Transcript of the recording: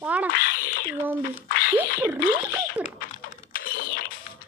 வாடா zombie. Creeper, ரெண்டு creeper.